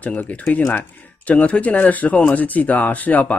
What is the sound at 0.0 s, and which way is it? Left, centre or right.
Speech, centre.